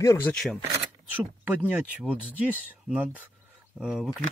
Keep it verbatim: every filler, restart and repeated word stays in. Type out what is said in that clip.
Вверх зачем? Чтобы поднять вот здесь над э, выключателем.